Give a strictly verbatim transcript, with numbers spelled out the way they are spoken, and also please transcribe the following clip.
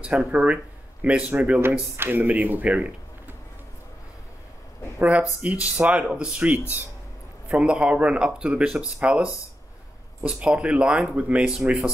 Temporary masonry buildings in the medieval period. Perhaps each side of the street, from the harbor and up to the bishop's palace, was partly lined with masonry.